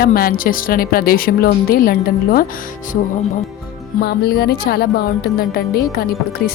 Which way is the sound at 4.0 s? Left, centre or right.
Left.